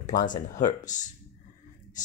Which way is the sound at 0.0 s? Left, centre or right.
Left.